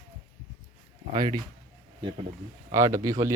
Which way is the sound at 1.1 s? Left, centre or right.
Centre.